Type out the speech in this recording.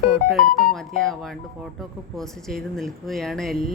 Photo എടുത്ത് മതിയാവാണ്ട് photo ഒക്കെ post ചെയ്ത് നിൽക്കുകയാണ്.